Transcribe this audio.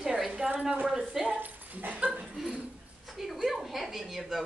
Secretary's gotta know where to sit. You know, we don't have any of those.